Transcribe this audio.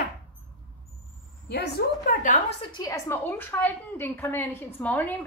Ja, super, da muss das Tier erstmal umschalten, den kann er ja nicht ins Maul nehmen.